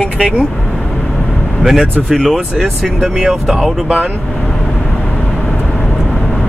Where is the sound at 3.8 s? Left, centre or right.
Right.